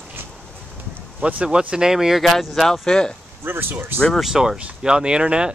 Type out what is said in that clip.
What's the name of your guys' outfit? RiverSource. River Source. You on the internet?